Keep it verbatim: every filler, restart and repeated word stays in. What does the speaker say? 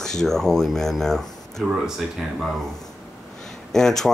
Because you're a holy man now. Who wrote the Satanic Bible? Antoine.